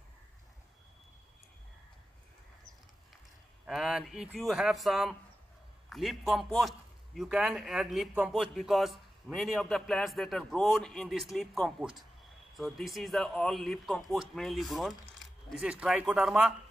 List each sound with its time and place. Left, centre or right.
3.6 s speech: centre